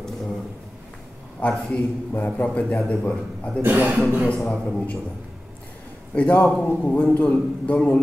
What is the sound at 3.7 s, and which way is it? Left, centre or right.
Speech, right.